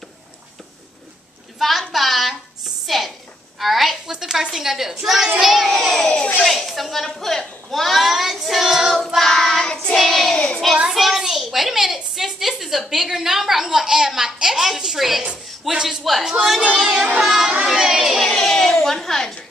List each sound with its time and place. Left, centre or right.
1.6 s a sound: centre
2.9 s a woman's voice: centre
4.1 s a woman's voice: centre
5.7 s a woman's voice: centre
9.2 s child singing: centre
10.3 s child singing: left
10.9 s a child's voice: centre
15.7 s a woman's voice: centre
16.0 s a woman's voice: centre
17.7 s a sound: centre
18.3 s a sound: centre
18.9 s a woman's voice: centre